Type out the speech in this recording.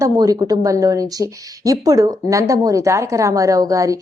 నందమూరి కుటుంబంలో నుంచి ఇప్పుడు నందమూరి తారక రామారావు గారి.